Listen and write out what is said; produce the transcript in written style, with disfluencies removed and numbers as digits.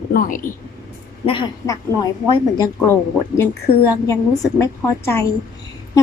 หน่อย นะคะหนักหน่อยเพราะว่าเหมือนยังโกรธยังเคืองยังรู้สึกไม่พอใจ